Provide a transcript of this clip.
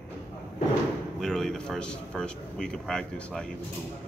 Literally the first week of practice, like he was